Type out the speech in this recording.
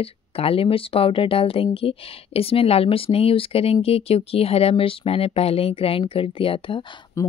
काली मिर्च पाउडर डाल देंगे। इसमें लाल मिर्च नहीं यूज़ करेंगे क्योंकि हरा मिर्च मैंने पहले ही ग्राइंड कर दिया था।